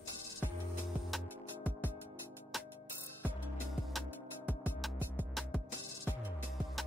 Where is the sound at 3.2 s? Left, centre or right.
Centre.